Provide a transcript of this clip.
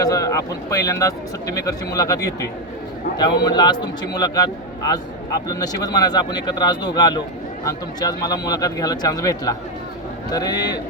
कसं आपण पहिल्यांदाच सुट्टी मेकरची मुलाखत घेतोय, त्यामुळे म्हटलं आज तुमची मुलाखत, आज आपलं नशीबच म्हणायचं, आपण एकत्र आज दोघं आलो आणि तुमची आज मला मुलाखत घ्यायला चान्स भेटला. तरी.